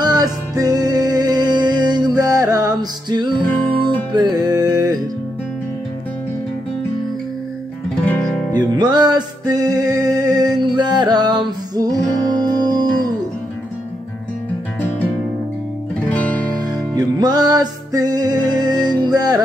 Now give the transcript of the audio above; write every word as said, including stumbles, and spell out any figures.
Must think that I'm stupid. You must think that I'm fool. You must think that.